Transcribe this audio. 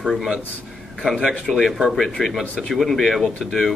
Improvements, contextually appropriate treatments that you wouldn't be able to do.